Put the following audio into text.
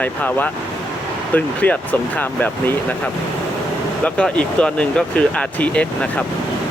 ในภาวะ ตึงเครียดสงครามแบบนี้นะครับ แล้วก็อีกตัวหนึ่งก็คือ RTX นะครับ